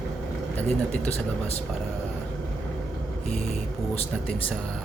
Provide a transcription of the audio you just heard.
Dalhin natin ito sa labas para ibuhos natin sa